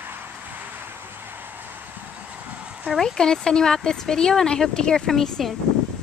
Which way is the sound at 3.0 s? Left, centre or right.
Centre.